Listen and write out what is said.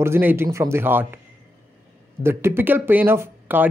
Originating from the heart. The typical pain of